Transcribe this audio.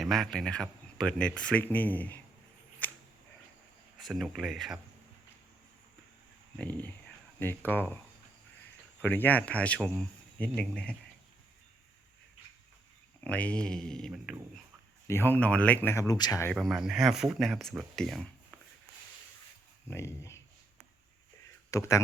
มากเลยนะครับ เปิด Netflix นี่ สนุกเลยครับ นี่ก็ ขออนุญาตพาชมนิดนึงนะฮะ นี่มันดู นี่ห้องนอนเล็กนะครับ ลูกชายประมาณ 5 ฟุตนะครับสำหรับเตียง นี่ ตกแต่ง